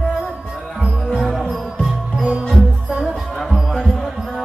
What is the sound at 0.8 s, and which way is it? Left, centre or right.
Music, centre.